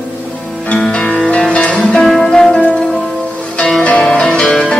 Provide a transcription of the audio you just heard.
(no speech)